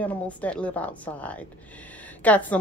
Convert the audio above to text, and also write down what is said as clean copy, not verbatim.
Animals that live outside. Got some